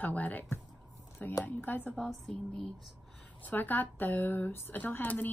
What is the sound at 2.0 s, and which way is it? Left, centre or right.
Speech, centre.